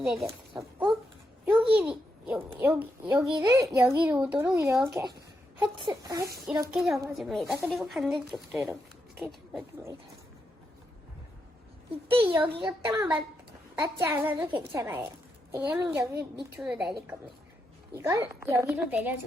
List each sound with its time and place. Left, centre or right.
0.0 s a child's voice: centre
1.6 s a child's voice: centre
9.1 s pig: centre
12.1 s a child's voice: centre
17.9 s a child's voice: centre